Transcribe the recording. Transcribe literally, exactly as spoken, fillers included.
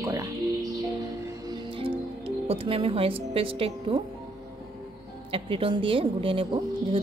করা। প্রথমে আমি হোয়াইট পেস্টটা একটু অ্যাপ্রিটন দিয়ে গুলিয়ে নেব, যেহেতু।